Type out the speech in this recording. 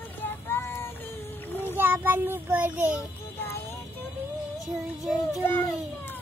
জাপানি বলে। সূর্য তুমি।